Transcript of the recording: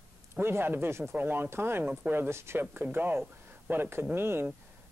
We'd had a vision for a long time of where this chip could go, what it could mean.